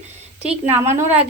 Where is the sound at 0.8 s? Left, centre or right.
Centre.